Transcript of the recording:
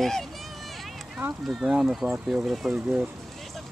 Huh? The ground is rocky over there pretty good.